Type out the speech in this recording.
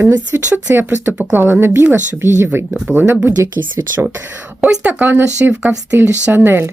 На світшот це я просто поклала на біле, щоб її видно було, на будь-який світшот. Ось така нашивка в стилі Шанель.